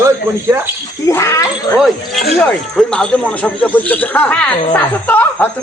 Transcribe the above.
ওই কনিকা। কি হয়? ওই। কি হয়? ওই মালকে মনসা পূজা করতেছে। হ্যাঁ। হ্যাঁ, শাশু তো। হ্যাঁ।